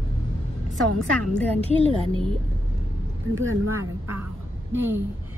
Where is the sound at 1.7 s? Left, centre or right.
Centre.